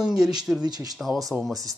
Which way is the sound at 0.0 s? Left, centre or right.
Centre.